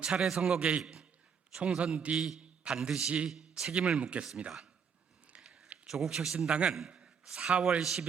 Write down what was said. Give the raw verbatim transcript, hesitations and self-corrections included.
검찰의 선거 개입, 총선 뒤 반드시 책임을 묻겠습니다. 조국혁신당은 사월 십일.